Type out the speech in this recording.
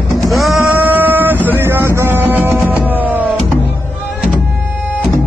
ست سری اکال۔